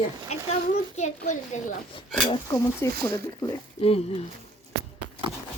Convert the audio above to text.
একটা মুখ চেক করে দেখলাম। এক কমন চেক করে দেখলে।